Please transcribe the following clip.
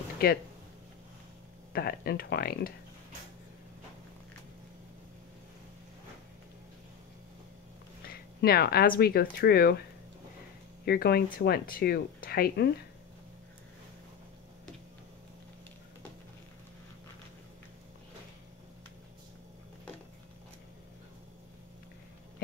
Get that entwined. Now, as we go through, you're going to want to tighten.